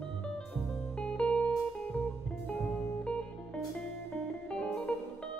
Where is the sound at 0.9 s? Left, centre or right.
Centre.